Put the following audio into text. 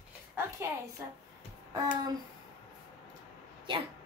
Okay, so, yeah.